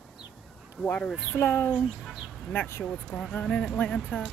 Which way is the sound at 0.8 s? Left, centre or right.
Left.